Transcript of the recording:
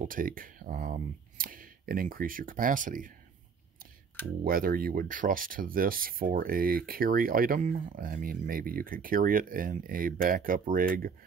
Will take and increase your capacity. Whether you would trust this for a carry item, I mean, maybe you could carry it in a backup rig.